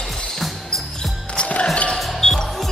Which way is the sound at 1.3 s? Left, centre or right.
Left.